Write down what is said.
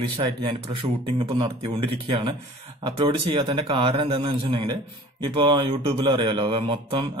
ഇംഗ്ലീഷായിട്ട് ഞാനിപ്പോൾ ഷൂട്ടിംഗ് ഇപ്പോൾ നടത്തിക്കൊണ്ടിരിക്കുകയാണ്. അപ്ലോഡ് ചെയ്യാത്തതിന്റെ കാരണം എന്താണെന്ന് വെച്ചിട്ടുണ്ടെങ്കിൽ ഇപ്പോൾ യൂട്യൂബിൽ അറിയാലോ, മൊത്തം.